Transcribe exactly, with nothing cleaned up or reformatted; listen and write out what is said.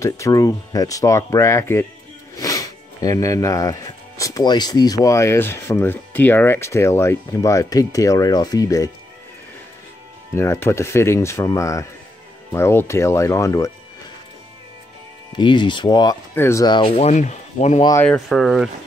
It through that stock bracket, and then uh, splice these wires from the T R X tail light. You can buy a pigtail right off eBay. And then I put the fittings from uh, my old tail light onto it. Easy swap. There's uh, one, one wire for